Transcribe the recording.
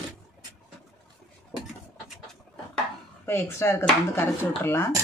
இப்போ எக்ஸ்ட்ரா இருக்கிறத வந்து கரைச்சி விட்டுறலாம்.